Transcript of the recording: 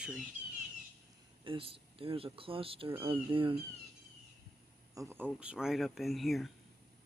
Tree. There's a cluster of them, of oaks right up in here.